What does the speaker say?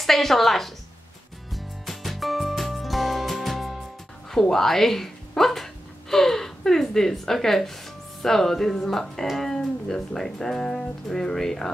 Extension lashes. Why? What? What is this? Okay, so this is my end, just like that. Very